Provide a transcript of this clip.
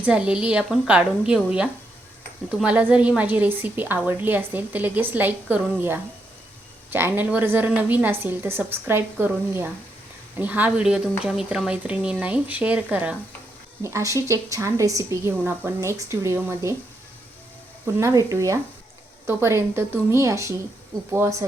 झालेली आपण काढून घेऊया. तुम्हाला जर ही माझी रेसिपी आवडली असेल तर लगेच लाईक करून घ्या. चॅनलवर जर नवीन असेल तर सबस्क्राईब करून घ्या आणि हा व्हिडिओ तुमच्या मित्रमैत्रिणींनाही शेअर करा. आणि अशीच एक छान रेसिपी घेऊन आपण नेक्स्ट व्हिडिओमध्ये पुन्हा भेटूया. तोपर्यंत तुम्ही अशी उपवासा.